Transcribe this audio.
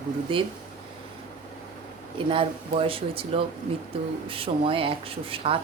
গুরুদেব। এনার বয়স হয়েছিল মৃত্যুর সময় 107।